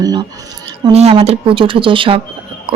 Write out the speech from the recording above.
উনি আমাদের পুজো টুজো সব।